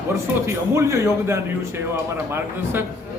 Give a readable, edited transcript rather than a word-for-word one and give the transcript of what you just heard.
વર્ષોથી અમૂલ્ય યોગદાન રહ્યું છે એવા અમારા માર્ગદર્શક.